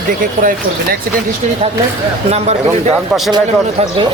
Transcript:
দেখে ক্রয় করবেন। অ্যাক্সিডেন্ট হিস্টোরি থাকলে নাম্বার এবং ডান পাশে লাইট থাকবে।